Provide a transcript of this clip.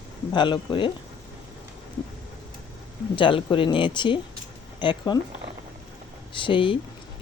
ভালো করে জাল করে নিয়েছি। এখন সেই।